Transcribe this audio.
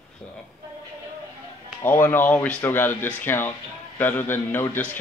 So all in all, we still got a discount. Better than no discount.